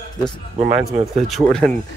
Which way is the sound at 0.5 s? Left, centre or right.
Right.